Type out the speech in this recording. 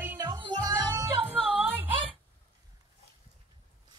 Nóng quá. Nóng trong người.